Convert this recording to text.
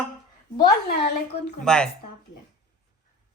बोल ना, लय कोण कोण बाय. असतं आपल्या.